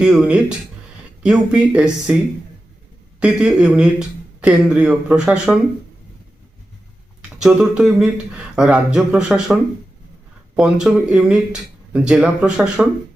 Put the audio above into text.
Unit UPSC, তৃতীয় unit কেন্দ্রীয় প্রশাসন, চতুর্থ ইউনিট রাজ্য প্রশাসন, পঞ্চম ইউনিট জেলা প্রশাসন।